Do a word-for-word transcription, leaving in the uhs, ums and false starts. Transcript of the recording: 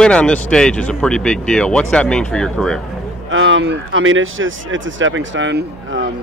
Win on this stage is a pretty big deal. What's that mean for your career? Um, I mean, it's just, it's a stepping stone. Um,